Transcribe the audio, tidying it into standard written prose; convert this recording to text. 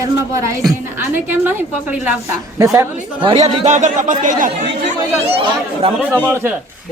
જેલમાં ભરાઈ દઈને આને કેમ નહીં પકડી લાવતા? ને સાહેબ, ફરિયાદ લીધા વગર તપાસ કઈ ના દબાણ છે.